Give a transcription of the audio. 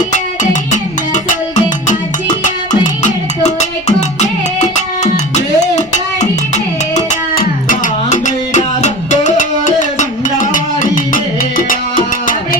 அதை என்ன சொல்வேன் மாட்சியமை எடுத்துரைக்கும் வேலா வடிவேலா. சங்கரவாடி வேலா. அப்படி.